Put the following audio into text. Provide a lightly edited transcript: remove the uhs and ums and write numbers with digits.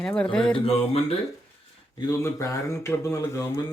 വെറുതെ ഗവൺമെന്റ്, എനിക്ക് തോന്നുന്നു പാരന്റ് ക്ലബ്ബ് എന്നുള്ള ഗവൺമെന്റ്.